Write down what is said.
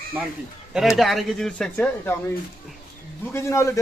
মান কি এটা 2.5 কেজি সেকছে, এটা আমি 2 কেজি না হলে।